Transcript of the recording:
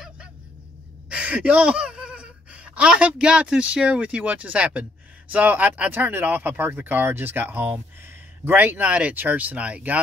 Y'all, I have got to share with you what just happened. So I turned it off. I parked the car, just got home. Great night at church tonight. God.